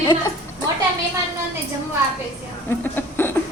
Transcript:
મોટા મહેમાનોને જમવા આપે છે.